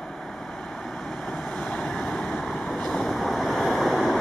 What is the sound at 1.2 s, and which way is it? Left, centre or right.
Vehicle, centre.